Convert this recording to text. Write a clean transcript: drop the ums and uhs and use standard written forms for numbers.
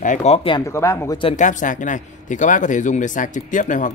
Đấy, có kèm cho các bác một cái chân cáp sạc như này thì các bác có thể dùng để sạc trực tiếp này hoặc.